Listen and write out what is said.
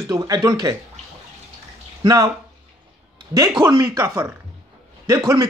Doing. I don't care. Now, they call me Kafir. They call me.